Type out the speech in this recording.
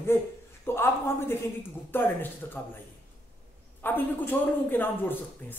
तो आप वहां पे देखेंगे कि गुप्ता डायनेस्टी तक आप लाइए। आप इसमें कुछ और लोगों के नाम जोड़ सकते हैं।